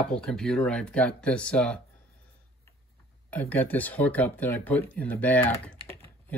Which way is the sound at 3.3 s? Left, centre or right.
Centre.